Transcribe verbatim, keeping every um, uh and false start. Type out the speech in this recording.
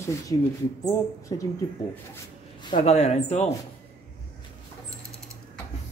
Centímetro e pouco, centímetro e pouco. Tá, galera, então.